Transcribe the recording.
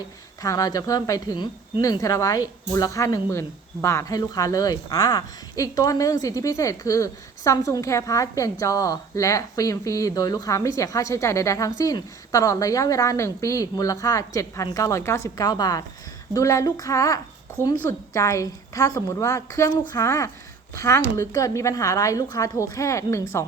ทางเราจะเพิ่มไปถึง1เทราไบต์มูลค่า 10,000 บาทให้ลูกค้าเลย อีกตัวหนึ่งสิทธิพิเศษคือ Samsung Care Plus เปลี่ยนจอและฟิล์มฟรี โดยลูกค้าไม่เสียค่าใช้จ่ายใดๆทั้งสิ้น ตลอดระยะเวลา 1 ปี มูลค่า 7,999 บาท ดูแลลูกค้าคุ้มสุดใจ ถ้าสมมุติว่าเครื่องลูกค้าพังหรือเกิดมีปัญหาอะไรลูกค้าโทรแค่